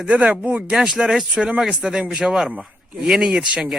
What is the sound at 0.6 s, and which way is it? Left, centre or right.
A man's voice, centre.